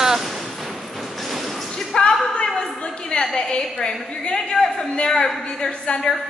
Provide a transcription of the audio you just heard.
She probably was looking at the A-frame. If you're going to do it from there, I would either send her